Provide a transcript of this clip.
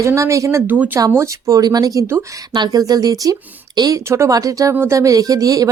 এই জন্য আমি এখানে 2 চামচ পরিমাণে কিন্তু নারকেল তেল দিয়েছি। এই ছোট বাটিটার মধ্যে আমি রেখে দিয়ে এবার।